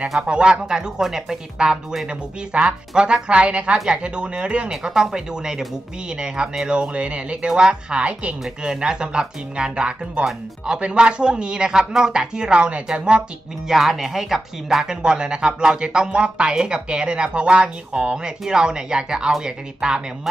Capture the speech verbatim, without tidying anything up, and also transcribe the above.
นะครับเพราะว่าต้องการทุกคนเนี่ยไปติดตามดูใน The Movie ซะก็ถ้าใครนะครับอยากจะดูเนื้อเรื่องเนี่ยก็ต้องไปดูใน The Movie นะครับในโรงเลยเนี่ยเรียกได้ว่าขายเก่งเหลือเกินนะสำหรับทีมงานดราก้อนบอลเอาเป็นว่าช่วงนี้นะครับนอกจากที่เราเนี่ยจะมอบจิตวิญญาณเนี่ยให้กับทีมดราก้อนบอลแล้วนะครับเราจะต้องมอบไตให้กับแกด้วยนะเพราะว่ามีของเนี่ยที่เราเนี่ยอยากจะเอาอยากจะติดตามเนี่ย